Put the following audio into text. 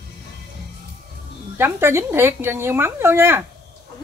Chấm cho dính thiệt và nhiều mắm vô nha.